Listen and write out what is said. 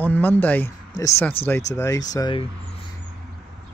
On Monday. It's Saturday today, so.